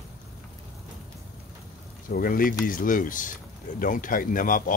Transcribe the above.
So we're going to leave these loose. Don't tighten them up.